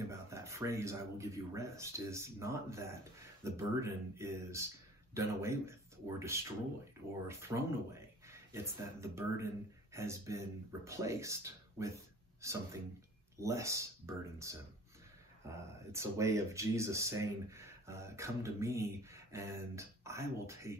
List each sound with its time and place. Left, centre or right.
0.0 s speech: centre